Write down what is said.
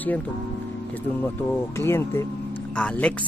Que es de nuestro cliente Alex.